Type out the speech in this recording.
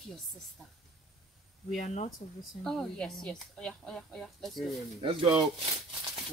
Your sister. We are not of the same breed. Oh, yes. Oh yeah. Let's go. Let's go.